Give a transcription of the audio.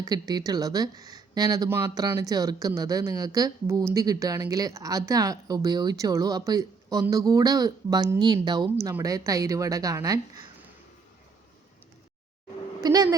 കിട്ടിയിട്ടുള്ളത്. ഞാനത് മാത്രമാണ് ചേർക്കുന്നത്. നിങ്ങൾക്ക് ബൂന്തി കിട്ടുകയാണെങ്കിൽ അത് ഉപയോഗിച്ചോളൂ. അപ്പോൾ ഒന്നുകൂടെ ഭംഗിയുണ്ടാവും നമ്മുടെ തൈര് വട കാണാൻ. പിന്നെ.